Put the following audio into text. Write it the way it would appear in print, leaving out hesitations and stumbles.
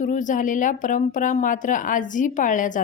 सुरू झालेल्या परंपरा मात्र आजही पाळल्या जातात.